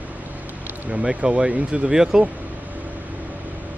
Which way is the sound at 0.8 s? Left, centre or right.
Right.